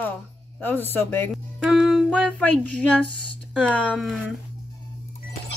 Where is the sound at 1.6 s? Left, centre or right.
Centre.